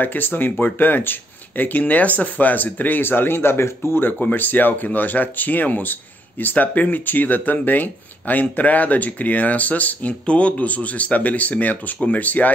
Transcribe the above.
A questão importante é que nessa fase 3, além da abertura comercial que nós já tínhamos, está permitida também a entrada de crianças em todos os estabelecimentos comerciais.